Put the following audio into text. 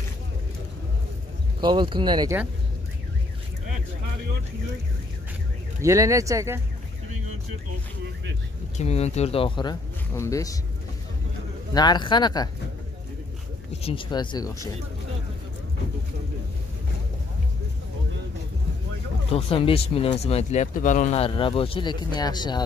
Cobalt kimdan ekan? Chiqaryor shuni. Yili necha aka? 2014 oxiri 15. 2014 oxiri 15. Narxi qanaqa? 3-pozitsiyaga o'xshaydi. 95 million so'm aytilyapti. Balonlari rabochi, lekin yaxshi.